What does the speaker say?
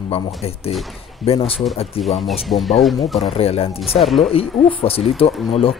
Vamos este Venusaur, activamos bomba humo para ralentizarlo y uff, facilito, no los